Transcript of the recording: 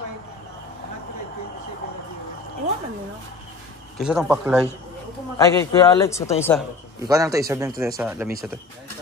Iwan man nila. Kaysa tong paklay. Ay, kay Kuya Alex, itong isa. Ikaw na lang ito, iserve na ito sa lamisa to.